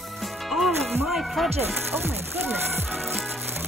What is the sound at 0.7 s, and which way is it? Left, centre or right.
Music, right.